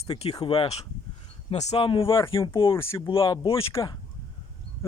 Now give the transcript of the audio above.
Таких веж. На самому верхньому поверсі була бочка.